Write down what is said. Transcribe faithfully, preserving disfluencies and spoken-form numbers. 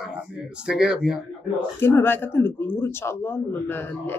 يعني استجاب يعني. كلمة بقى يا كابتن للجمهور ان شاء الله.